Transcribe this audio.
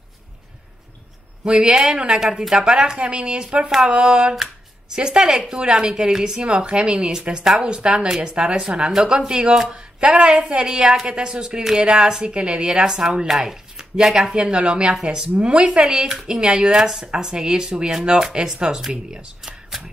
Muy bien, una cartita para Géminis, por favor. Si esta lectura, mi queridísimo Géminis, te está gustando y está resonando contigo, te agradecería que te suscribieras y que le dieras a un like, ya que haciéndolo me haces muy feliz y me ayudas a seguir subiendo estos vídeos.